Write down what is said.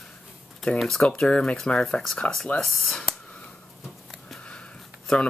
Therium Sculptor makes my artifacts cost less. Throne